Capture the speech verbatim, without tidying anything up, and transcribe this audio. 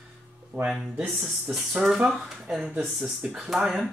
When this is the server and this is the client.